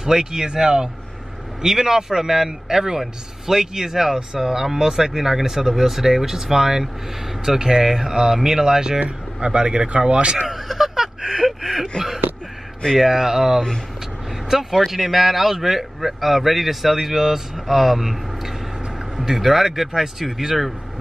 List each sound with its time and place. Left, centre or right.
0.0 s speech: centre
9.4 s speech: right
10.5 s a sound: centre
12.9 s a man's voice: centre
19.1 s speech: centre